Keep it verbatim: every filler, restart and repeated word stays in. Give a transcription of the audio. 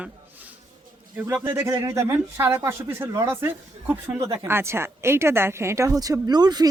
এগুলো আপনি দেখে দেখে নিতে পারবেন। সাড়ে পাঁচশো পিসের লট আছে, খুব সুন্দর দেখেন। আচ্ছা, এইটা দেখেন, এটা হচ্ছে ব্লুর।